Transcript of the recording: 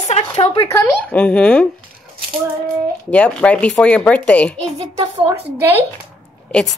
October coming? Mm-hmm. What? Yep, right before your birthday. Is it the fourth day? It's